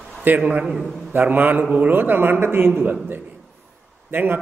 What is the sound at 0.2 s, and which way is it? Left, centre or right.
Speech, right.